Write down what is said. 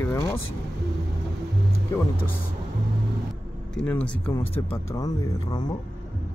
Vemos, qué bonitos. Tienen así como este patrón de rombo.